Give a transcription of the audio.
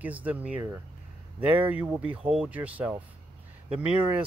Is the mirror. There you will behold yourself. The mirror is